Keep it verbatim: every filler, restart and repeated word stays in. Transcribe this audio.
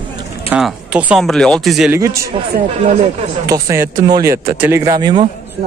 Ha, to'qson bir olti yuz ellik uch to'qson yetti nol yetti. To'qson yetti nol yetti. Telegramimi?